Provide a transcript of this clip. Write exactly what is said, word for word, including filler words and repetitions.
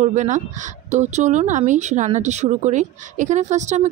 করবে না। তো চলুন আমি রান্নাটি শুরু করি। এখানে ফার্স্টে আমি